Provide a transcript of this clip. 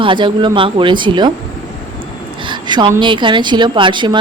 ভাজাগুলো মা করেছিল। সঙ্গে এখানে ছিল পার্শে।